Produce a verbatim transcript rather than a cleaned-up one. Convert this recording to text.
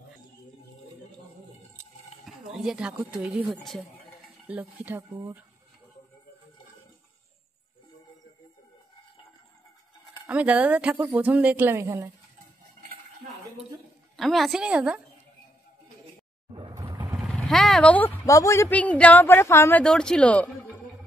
এই যে ঠাকুর তৈরি হচ্ছে, লক্ষ্মী ঠাকুর। আমি দাদাদের ঠাকুর প্রথম দেখলাম এখানে, আমি আসিনি দাদা। হ্যাঁ বাবু, বাবু ওই যে পিঙ্ক জামা পরে ফার্মে দৌড়ছিল।